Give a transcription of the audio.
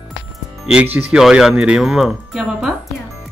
एक चीज की और याद नहीं रही मम्मा। क्या पापा? क्या?